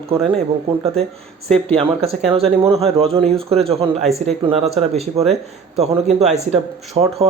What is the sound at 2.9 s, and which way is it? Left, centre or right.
A man's voice, right.